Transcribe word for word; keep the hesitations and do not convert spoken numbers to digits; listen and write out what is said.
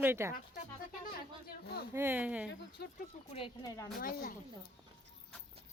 এটা। হ্যাঁ হ্যাঁ, ছোট্ট পুকুরে এখানে রান্না করতো।